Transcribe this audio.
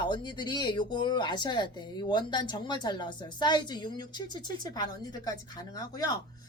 언니들이 요걸 아셔야 돼. 이 원단 정말 잘 나왔어요. 사이즈 66, 77, 77 반 언니들까지 가능하고요.